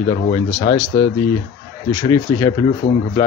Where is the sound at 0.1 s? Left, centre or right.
Centre.